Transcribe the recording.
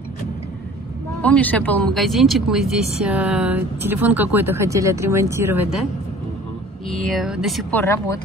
Помнишь Apple магазинчик? Мы здесь телефон какой-то хотели отремонтировать, да? И до сих пор работает.